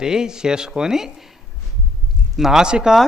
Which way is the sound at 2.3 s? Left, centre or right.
Centre.